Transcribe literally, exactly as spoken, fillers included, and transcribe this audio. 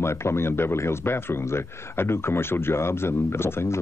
My plumbing in Beverly Hills bathrooms. I, I do commercial jobs and things.